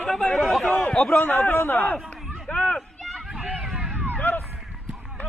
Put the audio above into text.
Obrona, obrona!